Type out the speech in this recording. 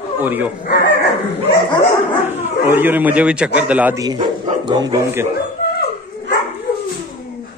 Oreo, Oreo ने मुझे भी चक्कर दिला दिए घूम घूम के।